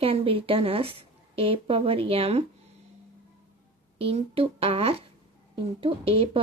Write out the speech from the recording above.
Can be written as a power m into r into a.